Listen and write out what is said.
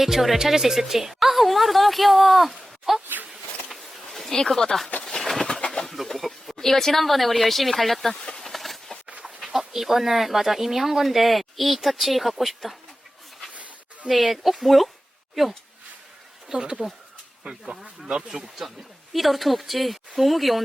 초를 찾을 수 있을지. 아, 우마루 너무 귀여워. 어? 이 그거다. 너 뭐? 이거 지난번에 우리 열심히 달렸던. 어, 이거는 맞아. 이미 한 건데 이 이타치 갖고 싶다. 근데 얘, 어, 뭐야? 야, 나루토 봐. 그러니까 나루토 저거 없지 않냐? 이 나루토는 없지. 너무 귀여워.